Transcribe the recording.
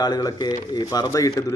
ആളുകളൊക്കെ ഈ പർദ്ദയിട്ട്.